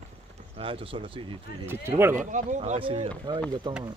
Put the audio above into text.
Ah, attention, là, Tu le vois là-bas. Ah, c'est lui là. Ah, il attend.